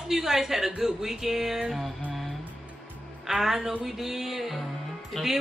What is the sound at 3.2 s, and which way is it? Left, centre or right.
A woman's voice, centre.